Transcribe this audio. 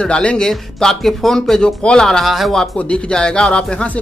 डालेंगे तो आपके फ़ोन पे जो कॉल आ रहा है वो आपको दिख जाएगा और आप यहाँ से।